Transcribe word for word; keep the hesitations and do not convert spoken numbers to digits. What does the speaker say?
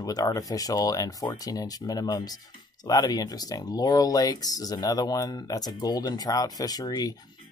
With artificial and fourteen inch minimums. So that'll be interesting. Laurel Lakes is another one. That's a golden trout fishery.